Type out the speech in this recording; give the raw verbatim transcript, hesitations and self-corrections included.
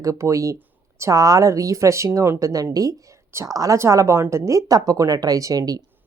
పోయి చాలా రీఫ్రెషింగ్గా ఉంటుందండి. చాలా చాలా బాగుంటుంది. తప్పకుండా ట్రై చేయండి.